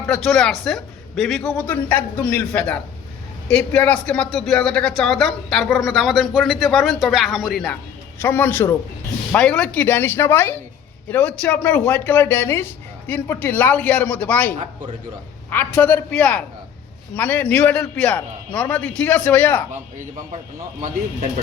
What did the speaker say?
আপনার চলে আসছে বেবি কবুতর, একদম নীল ফেদার। এই পেয়ার আজকে মাত্র 2000 টাকা চাওয়া দাম, তারপর আপনার দামাদামি করে নিতে পারবেন, তবে আহামরি না, সম্মানস্বরূপ। ভাই, এগুলো কি ড্যানিশ না ভাই? এটা হচ্ছে আপনার হোয়াইট কালার ড্যানিশ, তিন পট্টি লাল গিয়ারের মধ্যে ভাই। 8 করে জোড়া। 8,000 পেয়ার। হ্যাঁ। মানে new adult pair. নর্মাদি ঠিক আছে ভাইয়া? এই যে বাম পাশটা মাদি, ডান।